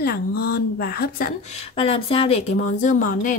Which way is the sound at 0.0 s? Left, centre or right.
Left.